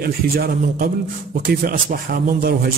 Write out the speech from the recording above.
الحجارة من قبل وكيف أصبح منظرها.